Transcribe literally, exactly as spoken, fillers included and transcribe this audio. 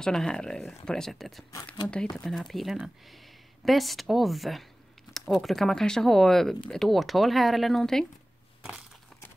Såna här eh, på det sättet. Jag har inte hittat den här pilen än. Best of. Och då kan man kanske ha ett årtal här eller någonting.